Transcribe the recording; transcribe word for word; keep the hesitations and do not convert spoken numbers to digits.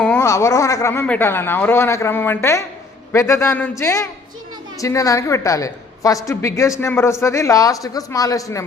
అవరోహణ క్రమం పెట్టాలన్న. అవరోహణ క్రమం అంటే పెద్దదాని నుంచి చిన్నదానికి పెట్టాలి. First biggest number వస్తుంది, లాస్ట్కు స్మాలెస్ట్ నెంబర్.